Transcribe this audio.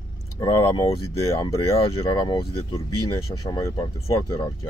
Rar am auzit de ambreiaje, rar am auzit de turbine și așa mai departe, foarte rar chiar.